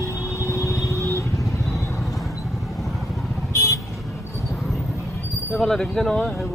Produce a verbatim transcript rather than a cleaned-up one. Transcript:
এইফালে দেখিছে নহয়।